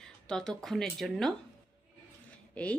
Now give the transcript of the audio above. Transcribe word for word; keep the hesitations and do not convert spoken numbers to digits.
ততক্ষণের জন্য এই।